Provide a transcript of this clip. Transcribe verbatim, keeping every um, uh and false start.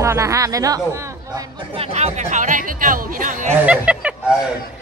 เข้าอาหารเลยเนาะ บ้านเฮากับเขาได้คือเก่าพี่น้องเอ้ย เออเออ.